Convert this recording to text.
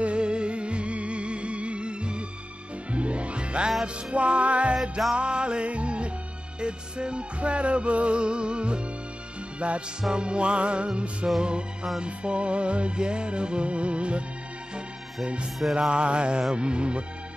That's why, darling, it's incredible that someone so unforgettable thinks that I am.